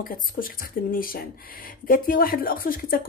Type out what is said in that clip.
كتسكتش، كتخدم نيشان. قالت لي واحد الأخت واش كتاكل.